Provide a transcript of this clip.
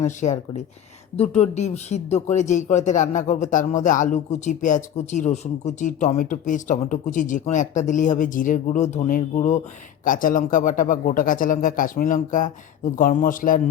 Share করি। দুটো ডিম সিদ্ধ করে যেই কড়াইতে রান্না করবে তার মধ্যে আলু কুচি, পেঁয়াজ কুচি, রসুন কুচি, tomato paste, tomato কুচি যে কোনো একটা দিলেই হবে। জিরের গুঁড়ো, ধনের গুঁড়ো, কাঁচা লঙ্কা বাটা বা গোটা কাঁচা লঙ্কা, কাশ্মীর লঙ্কা, গরম মশলা।